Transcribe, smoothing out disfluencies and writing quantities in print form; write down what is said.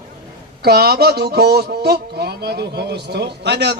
കാമദുഃഖോസ്തു കാമദുഹോസ്തു.